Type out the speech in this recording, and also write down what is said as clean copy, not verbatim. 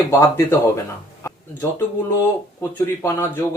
বাদ দিতে হবে না। যতগুলো কচুরিপানা যোগ।